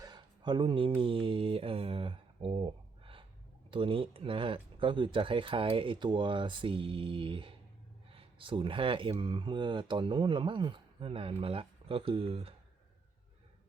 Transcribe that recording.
เพราะรุ่นนี้มีโอ้ ตัวนี้นะฮะ ก็คือจะคล้ายๆไอตัว 405M เมื่อตอนนู้นละมั้งเมื่อนานมาละ ก็คือ